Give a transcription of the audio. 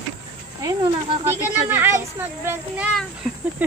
Ayun o, nakakapit Hindi ka na siya dito. maalis, mag-vlog na.